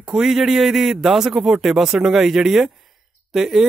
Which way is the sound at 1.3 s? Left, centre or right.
Right.